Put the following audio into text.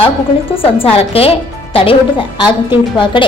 ಕುಳಿತು ಸಂಚಾರಕ್ಕೆ ತಡೆಯೊಡ್ಡಿದೆ. ಅಗತ್ಯವಿರುವ ಕಡೆ.